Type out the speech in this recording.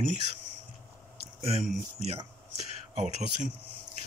Nichts. Ja, aber trotzdem.